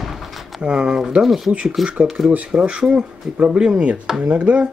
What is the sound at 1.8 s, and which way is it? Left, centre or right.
Speech, right.